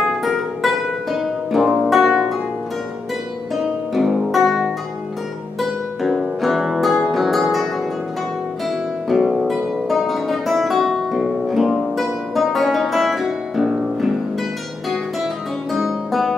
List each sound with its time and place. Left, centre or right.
0.0 s music: centre
3.5 s music: centre
9.1 s music: centre
15.7 s music: centre